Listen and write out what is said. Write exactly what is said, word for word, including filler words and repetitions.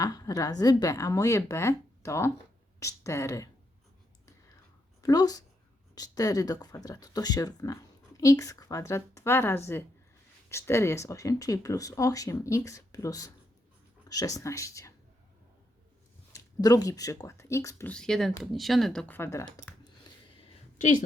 Razy b, a moje b to cztery. Plus cztery do kwadratu, to się równa x kwadrat, dwa razy cztery jest osiem, czyli plus osiem x plus szesnaście. Drugi przykład. X plus jeden podniesiony do kwadratu. Czyli